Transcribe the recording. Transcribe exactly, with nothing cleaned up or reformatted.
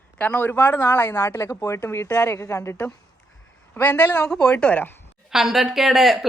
കാരണം ഒരുപാട് നാളായി നാട്ടിലൊക്കെ പോയിട്ടും വീട്ടുകാരെയൊക്കെ കണ്ടിട്ടും. അപ്പോൾ എന്തായാലും നമുക്ക് പോയിട്ട് വരാം. ഹൺഡ്രഡ് കെയുടെ.